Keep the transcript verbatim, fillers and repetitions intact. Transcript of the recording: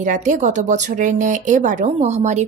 রাতে গত বছরের ন্যায় এবারও মহামারী।